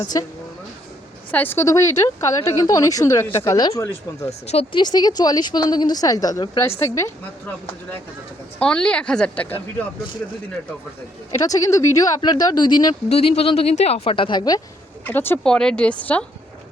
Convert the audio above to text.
আছে। সাইজ কত ভাই এটার? কালারটা কিন্তু অনেক সুন্দর একটা কালার। 44 পর্যন্ত আছে। 36 থেকে 44 পর্যন্ত কিন্তু সাইজ দেওয়া যাবে। প্রাইস থাকবে মাত্র আপনাদের জন্য 1000 টাকা। অনলি 1000 টাকা। ভিডিও আপলোড থেকে 2 দিনের একটা অফার থাকবে। এটা হচ্ছে কিন্তু ভিডিও আপলোড দেওয়ার 2 দিন পর্যন্ত কিন্তু এই অফারটা থাকবে। এটা হচ্ছে পরের ড্রেসটা।